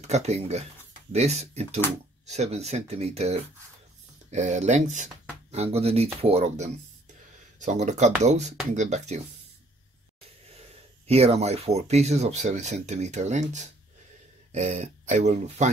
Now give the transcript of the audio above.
Cutting this into 7 centimeter lengths. I'm going to need 4 of them. So I'm going to cut those and get back to you. Here are my 4 pieces of 7 centimeter lengths. I will find